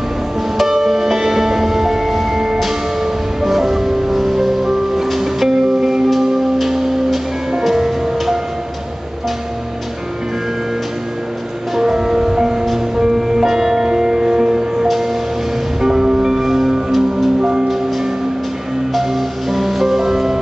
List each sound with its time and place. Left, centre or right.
0.6 s music: centre
6.6 s music: centre
11.7 s music: centre
16.3 s music: centre
17.4 s music: right
18.9 s music: centre